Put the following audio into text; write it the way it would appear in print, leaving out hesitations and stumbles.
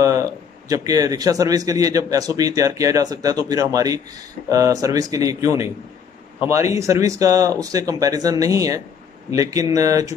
जबकि rickshaw service के लिए जब SOP तैयार किया जा सकता है तो फिर हमारी सर्विस के लिए क्यों नहीं? हमारी सर्विस का उससे कंपैरिजन नहीं है, लेकिन।